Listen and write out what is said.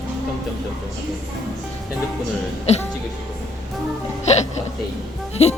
점점점점 하고 핸드폰을 딱 찍으시고 어때?